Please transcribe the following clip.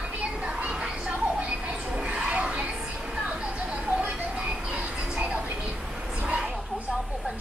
边的地板稍后会来拆除，还有人行道的这个红绿灯杆也已经拆到对面。还有涂销部分。